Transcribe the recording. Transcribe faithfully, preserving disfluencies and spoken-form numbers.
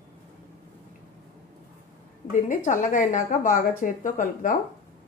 దీన్ని చల్లగా అయినాక బాగా చేతితో కలుపుదాం.